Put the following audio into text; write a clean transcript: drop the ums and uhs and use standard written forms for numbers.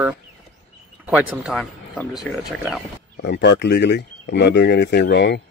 For quite some time, so I'm just here to check it out. I'm parked legally. I'm not doing anything wrong.